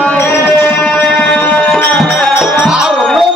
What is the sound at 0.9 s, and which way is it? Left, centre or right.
Music, left.